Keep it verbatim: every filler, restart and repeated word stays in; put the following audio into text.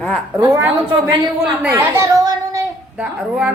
હા, રોવાનું તો બિલકુલ નહીં. દાદા, રોવાનું નહીં. દા- રોવાનું.